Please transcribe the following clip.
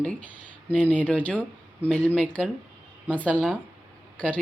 నేను ఈరోజు meal maker masala curry.